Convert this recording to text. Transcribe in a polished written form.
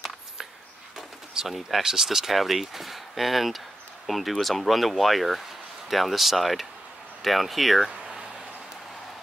So I need to access this cavity, and what I'm gonna do is I'm run the wire down this side, down here.